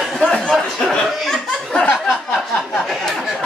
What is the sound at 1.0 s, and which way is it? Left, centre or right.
Laughter, centre.